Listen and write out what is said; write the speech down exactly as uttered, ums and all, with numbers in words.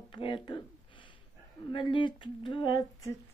Это молитву двадцать.